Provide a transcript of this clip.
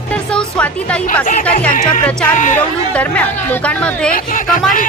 तर सौ स्वातीताई वाकेकर यांच्या प्रचार मिरवणूक दरम्यान लोकांमध्ये कमाली.